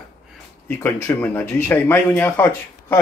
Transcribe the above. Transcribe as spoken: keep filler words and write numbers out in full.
I kończymy na dzisiaj. Majunia, chodź, chodź.